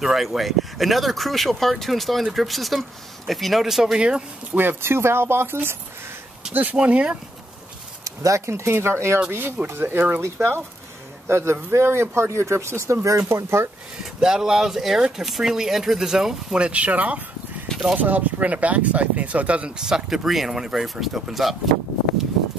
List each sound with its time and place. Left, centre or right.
0.0 s speech: centre
4.6 s a man's voice: right
8.0 s a man's voice: right
14.2 s speech: centre
20.1 s speech: centre